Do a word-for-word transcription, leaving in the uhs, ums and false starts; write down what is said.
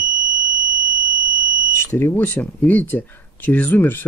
четыре восемь. И видите, через зуммер все.